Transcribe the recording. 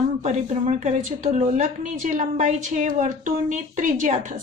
પરિભ્રમણ કરે છે, તો લોલકની જે લંબાઈ છે એ વર્તુળની ત્રિજ્યા થશે.